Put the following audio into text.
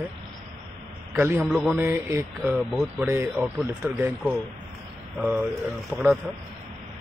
कल ही हम लोगों ने एक बहुत बड़े auto lifter gang को पकड़ा था।